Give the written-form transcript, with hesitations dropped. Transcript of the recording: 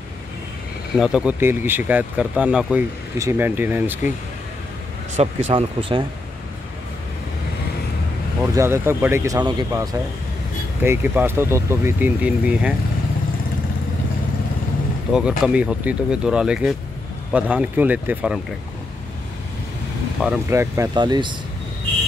ना तो कोई तेल की शिकायत करता, ना कोई किसी मेंटेनेंस की। सब किसान खुश हैं और ज़्यादातर बड़े किसानों के पास है, कई के पास तो दो दो भी, तीन तीन भी हैं। तो अगर कमी होती तो वे दोराले के प्रधान क्यों लेते फार्म ट्रैक को। Farm track 45।